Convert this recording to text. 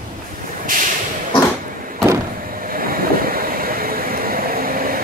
(no speech)